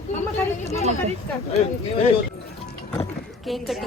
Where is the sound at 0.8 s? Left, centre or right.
Right.